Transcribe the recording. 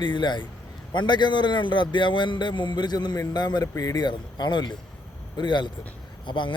രീതിയിലായി. പണ്ടൊക്കെ എന്ന് പറഞ്ഞാൽ അധ്യാപകന്റെ മുമ്പിൽ ചെന്ന് മിണ്ടാൻ വരെ പേടിയായിരുന്നു, ആണോ അല്ലേ ഒരു കാലത്ത്? അപ്പോൾ അങ്ങനെ.